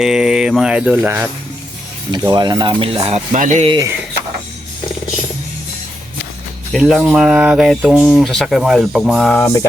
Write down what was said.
Eh, mga idol, lahat. Nagawa na namin lahat. Bali, yun lang mga ganitong sasakyan, mga idol. Pag mga